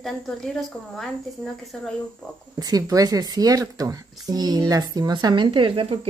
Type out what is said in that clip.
Tantos libros como antes, sino que solo hay un poco. Sí, pues es cierto. Sí. Y lastimosamente, ¿verdad? Porque